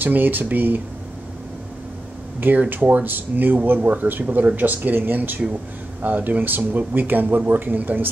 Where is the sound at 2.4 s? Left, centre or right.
Right.